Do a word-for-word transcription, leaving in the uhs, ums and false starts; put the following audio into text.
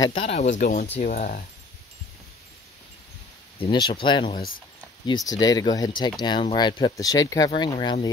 I thought I was going to, uh, the initial plan was use today to go ahead and take down where I put up the shade covering around the